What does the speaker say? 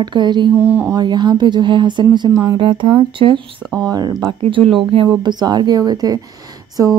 कर रही हूँ और यहाँ पे जो है हसन मुझसे मांग रहा था चिप्स और बाकी जो लोग हैं वो बाज़ार गए हुए थे। सो।